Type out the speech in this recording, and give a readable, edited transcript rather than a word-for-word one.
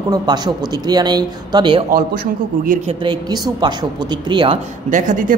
কোনো পার্শ্ব প্রতিক্রিয়া নেই, তবে অল্প সংখ্যক রোগীর ক্ষেত্রে কিছু পার্শ্ব প্রতিক্রিয়া দেখা দিতে।